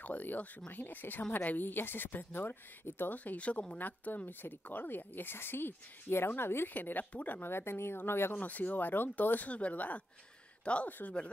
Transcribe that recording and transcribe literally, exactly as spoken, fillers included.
Dios. Imagínense esa maravilla, ese esplendor, y todo se hizo como un acto de misericordia. Y es así. Y era una virgen, era pura, no había tenido, no había conocido varón. Todo eso es verdad. Todo eso es verdad.